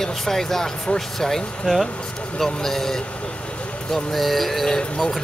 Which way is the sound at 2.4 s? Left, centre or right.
Centre.